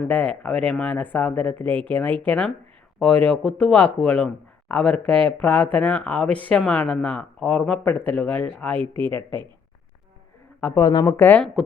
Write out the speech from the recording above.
അവരെ മാനസാന്തരത്തിലേക്ക് നയിക്കണം. ഓരോ കുത്തുവാക്കുകളും അവർക്ക് പ്രാർത്ഥന ആവശ്യമാണെന്ന ഓർമ്മപ്പെടുത്തലുകൾ ആയിത്തീരട്ടെ. അപ്പോൾ നമുക്ക്.